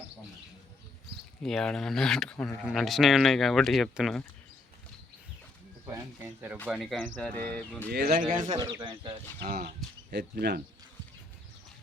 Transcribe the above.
ఏడనన్నా కట్టుకున్నారు, నడిచినవి ఉన్నాయి కాబట్టి చెప్తున్నా. సరే, బండికైనా సరే. ఏదానికైనా సరే. గొర్రెకైనా సరే. ఎత్తినాను.